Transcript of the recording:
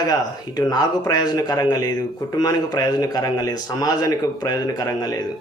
ఇటు నాకు ప్రయోజనకరంగా లేదు, కుటుంబానికి ప్రయోజనకరంగా లేదు, సమాజానికి ప్రయోజనకరంగా లేదు.